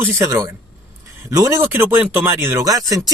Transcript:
Y se drogan. Lo único que no pueden tomar y drogarse en Chile.